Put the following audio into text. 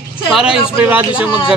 Para inspirado siya.